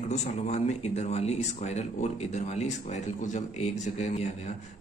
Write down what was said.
सैकड़ों सालों बाद में इधर वाली स्क्वायरल और इधर वाली स्क्वायरल को जब एक जगह किया गया।